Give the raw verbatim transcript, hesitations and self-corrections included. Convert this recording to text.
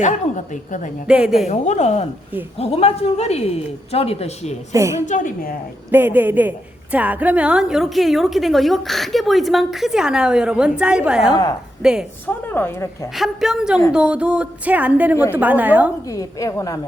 짧은 것도 있거든요. 네, 네. 요거는 예. 고구마 줄거리 졸이듯이 생선 졸이면 네, 네, 네. 자, 그러면 요렇게 요렇게 된 거 이거 크게 보이지만 크지 않아요, 여러분. 짧아요. 네. 손으로 이렇게 한 뼘 정도도 채 안 되는 것도 예, 요- 많아요. 여기 빼고 나면.